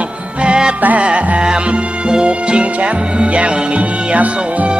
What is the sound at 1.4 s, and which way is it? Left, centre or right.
Music, right.